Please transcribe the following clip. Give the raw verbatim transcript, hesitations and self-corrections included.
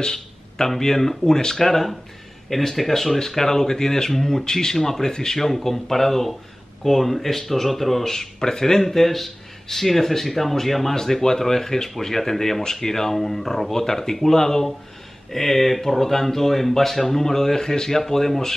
Es también un SCARA. En este caso el SCARA lo que tiene es muchísima precisión comparado con estos otros precedentes. Si necesitamos ya más de cuatro ejes, pues ya tendríamos que ir a un robot articulado. Eh, por lo tanto, en base al número de ejes ya podemos